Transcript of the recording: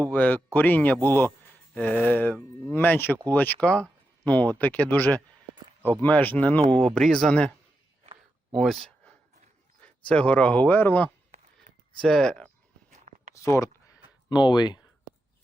Коріння було менше кулачка, ну, таке дуже обмежене, ну, обрізане. Ось. Це гора Говерла. Це сорт новий.